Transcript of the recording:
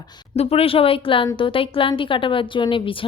দুপুরে সবাই ক্লান্ত, তাই ক্লান্তি কাটাবার জন্যে বিছানা।